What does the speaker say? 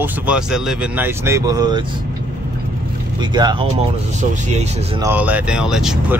Most of us that live in nice neighborhoods, we got homeowners associations and all that. They don't let you put